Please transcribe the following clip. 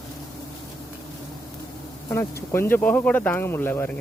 ஆனால் கொஞ்சம் போக கூட தாங்க முடியல பாருங்க.